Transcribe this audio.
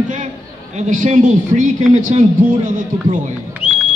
Edhe shembull frike me qenë burrë edhe të proj.